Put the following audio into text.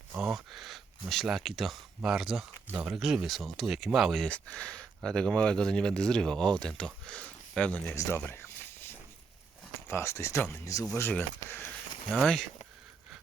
O, maślaki to bardzo dobre grzyby są. Tu jaki mały jest. Ale tego małego to nie będę zrywał. O, ten to pewno nie jest dobry. Pa, z tej strony nie zauważyłem. Jaj.